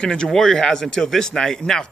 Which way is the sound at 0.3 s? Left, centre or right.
Centre.